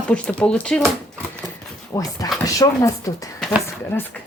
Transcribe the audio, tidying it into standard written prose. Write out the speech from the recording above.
Почту получила. Ось так. Що в нас тут?